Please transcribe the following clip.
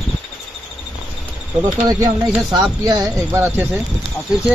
तो दोस्तों देखिए हमने इसे साफ किया है एक बार अच्छे से, और फिर से।